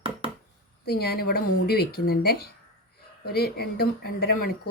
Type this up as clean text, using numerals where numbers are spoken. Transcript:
ഇത് ഞാനിവിടെ മൂടി വെക്കുന്നുണ്ട്. ഒരു 2-2.5 മണിക്കൂർ.